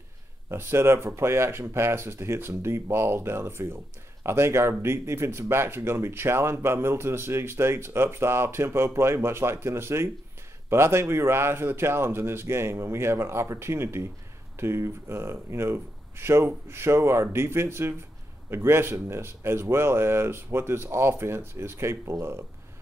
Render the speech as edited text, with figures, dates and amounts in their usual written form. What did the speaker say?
Set up for play action passes to hit some deep balls down the field. I think our defensive backs are going to be challenged by Middle Tennessee State's upstyle tempo play, much like Tennessee. But I think we rise to the challenge in this game, and we have an opportunity to, show our defensive aggressiveness as well as what this offense is capable of.